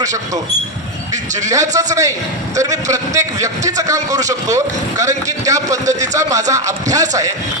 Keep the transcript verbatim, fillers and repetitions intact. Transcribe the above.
शकतो. मी जिल्ह्याचंच नाही तर मी प्रत्येक व्यक्तीचं काम करू शकतो, कारण की त्या पद्धतीचा माझा अभ्यास आहे.